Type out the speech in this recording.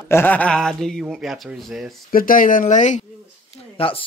I knew you won't be able to resist. Good day then, Lee. That's